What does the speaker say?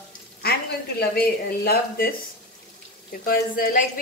I'm going to love this because like.